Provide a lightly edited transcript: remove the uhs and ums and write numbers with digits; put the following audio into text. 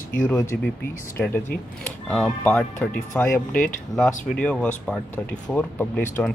EURGBP strategy, part 35 update. Last video was part 34, published on